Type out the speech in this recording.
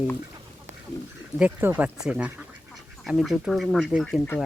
দেখতেও পাচ্ছি না। আমি দুটোর মধ্যেই কিন্তু।